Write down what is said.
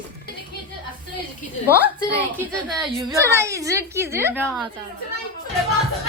키즈, 아, 스트레이즈 키즈. 뭐? 스트레이 키즈는 유명한 스트라이즈 키즈? 유명하잖아.